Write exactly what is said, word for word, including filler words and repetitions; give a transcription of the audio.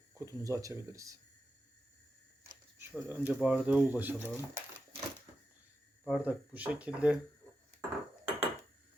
Kutumuzu açabiliriz. Şöyle önce bardağa ulaşalım. Bardak bu şekilde.